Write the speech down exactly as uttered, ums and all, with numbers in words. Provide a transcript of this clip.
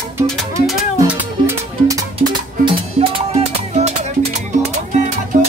Yo les digo, yo les digo, donde gato.